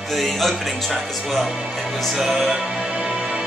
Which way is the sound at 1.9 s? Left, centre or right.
Centre.